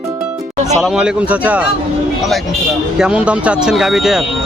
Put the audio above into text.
সালামু আলাইকুম চাচা। ওয়ালাইকুম সালাম। কেমন দাম চাচ্ছেন গাভীটার?